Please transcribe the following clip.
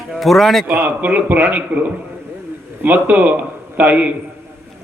ಪುರಾಣಿಕ. ಪುರಾಣಿಕರು ಮತ್ತು ತಾಯಿ.